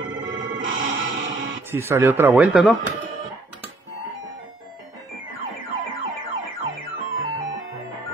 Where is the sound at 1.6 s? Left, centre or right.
Centre.